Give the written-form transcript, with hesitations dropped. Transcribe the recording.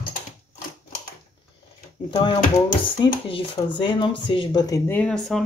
Então, é um bolo simples de fazer, não precisa de batedeira, só um